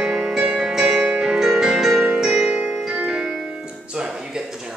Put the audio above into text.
So anyway, you get the general.